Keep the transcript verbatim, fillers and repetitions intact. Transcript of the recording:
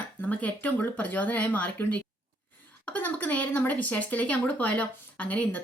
നമുക്ക് ഏറ്റവും കൂടുതൽ പ്രചോദനമായി മാറിക്കൊണ്ടിരിക്കും. അപ്പൊ നമുക്ക് നേരെ നമ്മുടെ വിശേഷത്തിലേക്ക് അങ്ങോട്ട് പോയാലോ? അങ്ങനെ ഇന്നത്തെ.